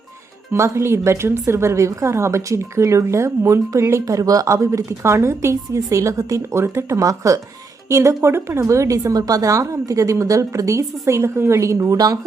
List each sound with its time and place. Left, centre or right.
0.5 s a woman's voice: right